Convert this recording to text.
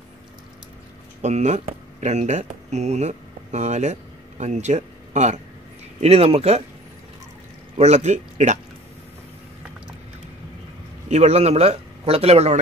1, 2, 3, 4, 5, 6. ഇനി നമുക്ക് വെള്ളത്തിൽ ഇടാം. ഈ വെള്ളം നമ്മൾ കുളത്തിലെ വെള്ളമാണ്.